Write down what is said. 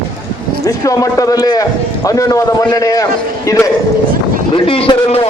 ವಿಶ್ವ ಮಟ್ಟದಲ್ಲಿ ಅನ್ಯೋನ್ಯವಾದ ಮನ್ನಣೆ ಇದೆ. ಬ್ರಿಟಿಷರನ್ನು.